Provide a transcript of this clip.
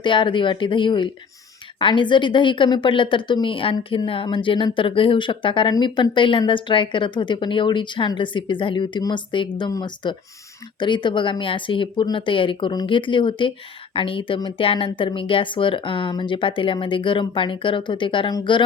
ते अर्धी वाटी दही होईल. आणि जरी दही कमी पडलं तर तुम्ही आणखीन म्हणजे नंतर घेऊ शकता, कारण मी पण पहिल्यांदाच ट्राय करत होते, पण एवढी छान रेसिपी झाली होती, मस्त, एकदम मस्त. तर इथं बघा मी अशी हे पूर्ण तयारी करून घेतली होते. आणि इथं मग त्यानंतर मी गॅसवर म्हणजे पातेल्यामध्ये गरम पाणी करत होते, कारण गरम.